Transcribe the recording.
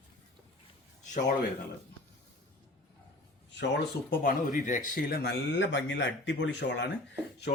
Shawl വരുന്നുള്ളത്. Shawl സൂപ്പറാണ്, ഒരു രക്ഷയില്ല. നല്ല ഭംഗിയുള്ള അടിപൊളി ഷോളാണ്.